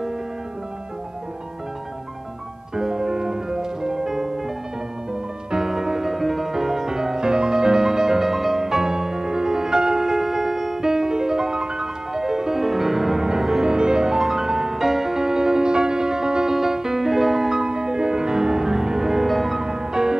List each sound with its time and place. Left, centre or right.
2.7 s music: centre
5.5 s music: centre
13.7 s music: centre
19.6 s music: centre